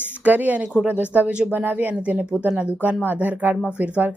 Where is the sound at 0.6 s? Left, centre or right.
Centre.